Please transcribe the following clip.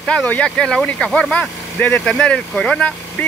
Ya que es la única forma de detener el coronavirus.